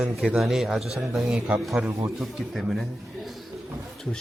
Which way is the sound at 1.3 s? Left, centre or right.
Centre.